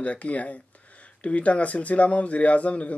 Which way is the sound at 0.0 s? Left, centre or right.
Left.